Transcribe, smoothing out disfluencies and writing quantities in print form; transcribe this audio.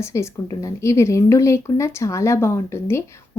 వేసుకుంటున్నాను. ఇవి రెండు లేకున్నా చాలా బాగుంటుంది.